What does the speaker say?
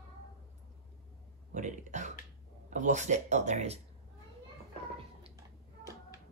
Where did it go? I've lost it. Oh, there it is.